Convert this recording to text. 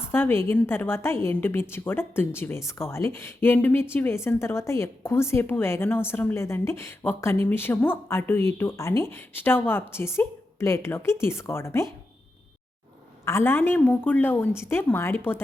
కాస్త వేగిన తర్వాత ఎండుమిర్చి కూడా తుంచి వేసుకోవాలి. ఎండుమిర్చి వేసిన తర్వాత ఎక్కువసేపు వేగనవసరం లేదండి. ఒక్క నిమిషము అటు ఇటు అని స్టవ్ ఆఫ్ చేసి ప్లేట్లోకి తీసుకోవడమే. అలానే మూకుడులో ఉంచితే మాడిపోతాయి.